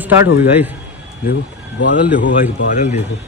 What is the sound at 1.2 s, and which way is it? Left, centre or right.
Speech, left.